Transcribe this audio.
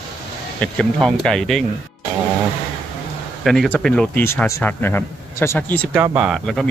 เห็ดเข็มทองไก่เด้งอ๋อ และนี่ก็จะเป็นโรตีชาชักนะครับ ชาชัก 29 บาท แล้วก็มี